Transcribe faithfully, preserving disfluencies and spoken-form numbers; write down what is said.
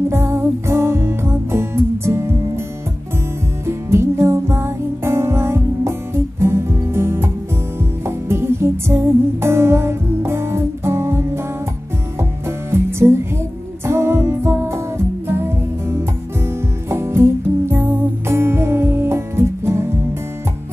ราวของความเป็นจริง มีเงาไม้เอาไว้ให้พักพิง มีให้เธอเอาไว้ยามอ่อนล้า เธอเห็นท้องฟ้านั้นไหม เห็นเงาของเมฆหรือเปล่า